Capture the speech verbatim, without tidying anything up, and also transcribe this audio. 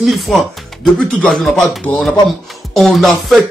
mille francs. Depuis toute la journée, on n'a pas, on n'a pas, on a fait.